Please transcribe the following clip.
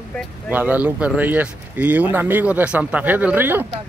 Guadalupe Reyes. ¿Y un amigo de Santa Fe del Río?